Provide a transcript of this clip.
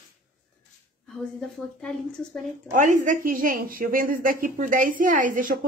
A Rosida falou que tá lindo seus panetones. Olha isso daqui, gente. Eu vendo isso daqui por R$ 10. Deixa eu